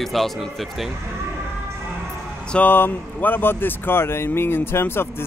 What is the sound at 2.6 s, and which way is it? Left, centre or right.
Speech, left.